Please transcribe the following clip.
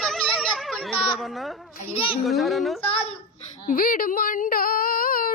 Mummy అని చెప్పుకుంటా. ఇదే సాంగ్. వీడు మొండో.